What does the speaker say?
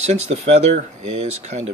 Since the feather is kind of